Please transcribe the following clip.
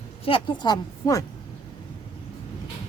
แซ่บทุกคำห่วย